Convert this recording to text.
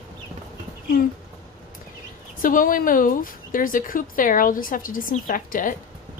So when we move, there's a coop there. I'll just have to disinfect it.